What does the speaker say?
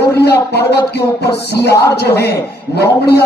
मोरिया पर्वत के ऊपर सियार जो है, लोमड़िया।